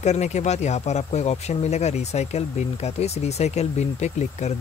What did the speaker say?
करने के बाद यहाँ पर आपको एक ऑप्शन मिलेगा रिसाइकल बिन का, तो इस रिसाइकल बिन पे क्लिक कर।